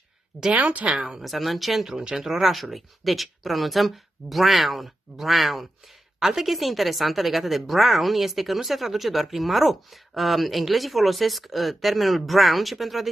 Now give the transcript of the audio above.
Downtown înseamnă în centru, în centrul orașului. Deci, pronunțăm brown, brown. Altă chestie interesantă legată de brown este că nu se traduce doar prin maro. Englezii folosesc termenul brown și pentru a